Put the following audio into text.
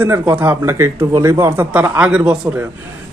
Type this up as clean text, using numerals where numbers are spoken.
দিনের কথা আপনাকে একটু বলি, বা অর্থাৎ তার আগের বছরে।